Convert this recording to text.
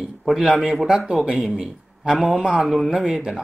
පොඩි ළමයෙකුටත් ඕක හිමි. හැමෝම හඳුන්වන වේදනාව.